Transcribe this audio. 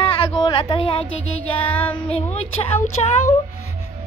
Hago la tarea, ya, me voy, chao, chao.